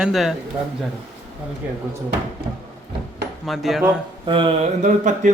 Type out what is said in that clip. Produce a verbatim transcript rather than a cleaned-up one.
എന്താ? അഞ്ചാരോ കേക്ക് വെച്ചു. മതിയാടാ. എന്താ പറ്റിയ?